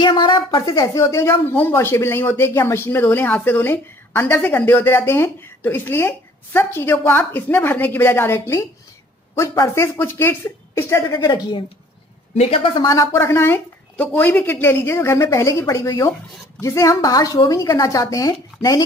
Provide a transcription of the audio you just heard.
ये हमारा पर्सेस ऐसे होते हैं जो हम होम वॉशेबल नहीं होते कि हम मशीन में धो लें, हाथ से धो लें, अंदर से गंदे होते रहते हैं। तो इसलिए सब चीजों को आप इसमें भरने की बजाय डायरेक्टली कुछ पर्सेस, कुछ किट्स इस तरह करके रखिए। मेकअप का सामान आपको रखना है तो कोई भी किट ले लीजिए जो घर में पहले की पड़ी हुई हो, जिसे हम बाहर शो भी नहीं करना चाहते हैं, नई नई।